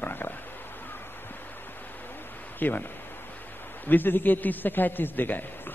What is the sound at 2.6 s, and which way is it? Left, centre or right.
Speech, left.